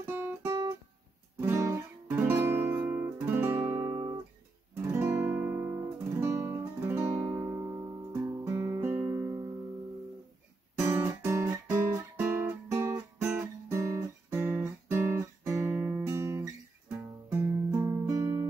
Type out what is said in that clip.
(no speech)